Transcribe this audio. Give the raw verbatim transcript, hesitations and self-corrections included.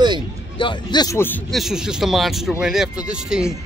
Yeah, this was this was just a monster win after this team.